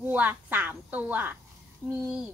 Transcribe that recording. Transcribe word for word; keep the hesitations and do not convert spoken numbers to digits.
วัวสามตัว มี